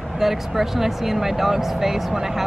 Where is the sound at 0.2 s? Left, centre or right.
Centre.